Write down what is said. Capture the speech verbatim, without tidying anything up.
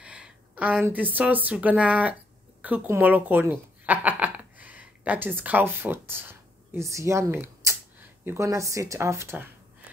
And the sauce, we're gonna cook molokoni. That is cow foot. It's yummy. You're gonna sit after.